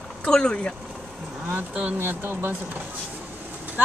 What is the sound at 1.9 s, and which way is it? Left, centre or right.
Speech, right.